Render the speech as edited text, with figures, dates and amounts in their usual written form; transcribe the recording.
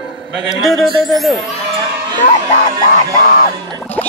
Bagaimana Tuh, tuh, tuh, tuh, tuh.